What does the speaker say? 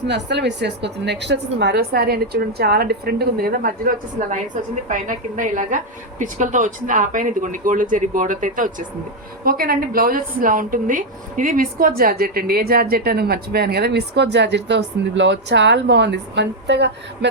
అస్సలు మిస్ చేసుకోవచ్చు. నెక్స్ట్ వచ్చేసి మరోసారి అండి. చూడండి, చాలా డిఫరెంట్ గా ఉంది కదా. మధ్యలో వచ్చేసి ఇలా లైన్స్ వచ్చింది, పైన కింద ఇలాగా పిచ్చుకలతో వచ్చింది. ఆ పైన ఇదిగోండి గోల్డ్ జరీ బోర్డర్ అయితే వచ్చేసింది. ఓకేనండి. బ్లౌజ్ వచ్చేసి ఇలా ఉంటుంది. ఇది విస్కోస్ జార్జెట్ అండి. ఏ జార్జెట్ అని మర్చిపోయాను కదా, విస్కోస్ జార్జెట్ తో వస్తుంది బ్లౌజ్. చాలా బాగుంది, మంతగా.